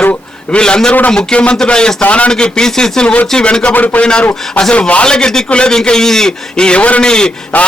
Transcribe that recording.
వీళ్ళందరూ కూడా ముఖ్యమంత్రి అయ్యే స్థానానికి పీసీసీలు వచ్చి వెనుకబడిపోయినారు. అసలు వాళ్ళకి దిక్కు లేదు. ఇంకా ఈ ఎవరిని